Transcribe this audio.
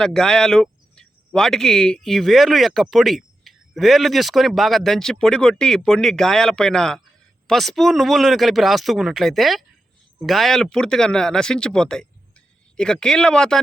గాయాలు వాటికి ఈ వేర్లు యొక్క పొడి, వేర్లు తీసుకొని బాగా దంచి పొడి కొట్టి పొడిని గాయాలపైన పసుపు నువ్వుల నూనె కలిపి రాస్తూ ఉన్నట్లయితే గాయాలు పూర్తిగా నశించిపోతాయి. ఇక కీళ్ళ వాతానికి.